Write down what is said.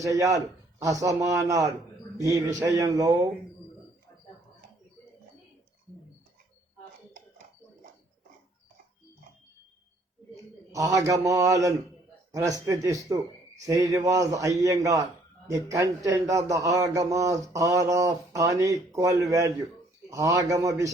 విషయాలు అసమానాలు. ఈ విషయంలో ఆగమాలను ప్రస్తుతిస్తూ Srinivasa Iyengar, "The content of the Agamas are of unequal value." Agama.